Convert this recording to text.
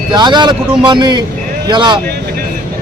త్యాగాల కుటుంబాన్ని ఇలా.